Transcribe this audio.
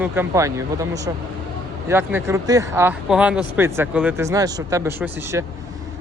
Компанію, бо тому що як не крути, а погано спиться, коли ти знаєш, що в тебе щось іще.